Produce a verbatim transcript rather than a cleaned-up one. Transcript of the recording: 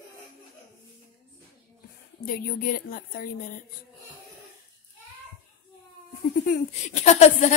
Dude, you'll get it in like thirty minutes. Guys, that.